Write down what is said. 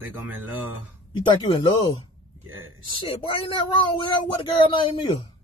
Think I'm in love. You think you in love? Yeah. Shit, boy, ain't that wrong with her? What the girl name is?